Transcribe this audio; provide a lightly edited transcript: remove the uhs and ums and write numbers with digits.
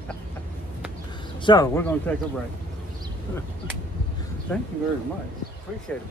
So we're going to take a break. Thank you very much. Appreciate it.